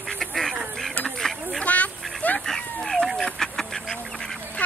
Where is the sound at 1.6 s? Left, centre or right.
Left.